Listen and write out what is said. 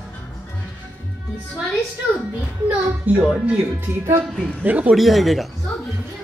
This one is too big, no? Your new teeth are big. ඒක පොඩි අයගේ එකක්. So give me.